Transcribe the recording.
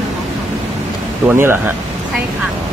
ตัวนี้เหรอฮะ ใช่ค่ะ